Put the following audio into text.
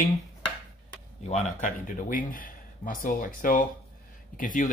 You want to cut into the wing muscle like so. You can feel